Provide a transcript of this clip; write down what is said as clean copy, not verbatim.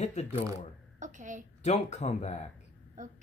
Hit the door. Okay. Don't come back. Okay.